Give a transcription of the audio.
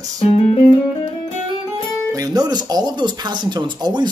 Now you'll notice all of those passing tones always